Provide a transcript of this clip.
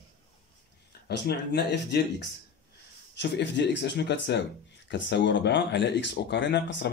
اشنو عندنا؟ F ديال x. شوف f ديال x اشنو كتساوي؟ كتساوي 4 على x au carré ناقص 4.